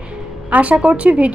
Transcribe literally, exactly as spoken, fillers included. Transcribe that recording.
আশা করছি।